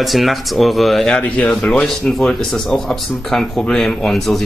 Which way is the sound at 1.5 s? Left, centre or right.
Centre.